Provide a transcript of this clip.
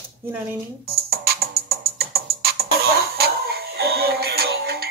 You know what I mean?